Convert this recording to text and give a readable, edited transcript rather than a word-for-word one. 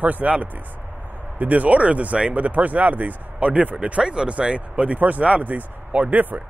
Personalities. The disorder is the same, but the personalities are different. The traits are the same, but the personalities are different.